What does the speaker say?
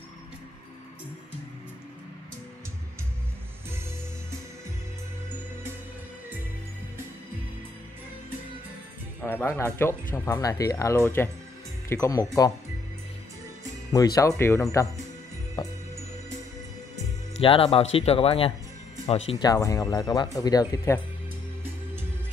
Rồi bác nào chốt sản phẩm này thì alo cho em. Chỉ có một con, 16.500.000. Giá đã bao ship cho các bác nha. Rồi xin chào và hẹn gặp lại các bác ở video tiếp theo.